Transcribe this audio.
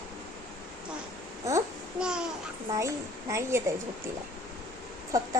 अं? नाही, नाही येत आहे झोप तिला. फक्त.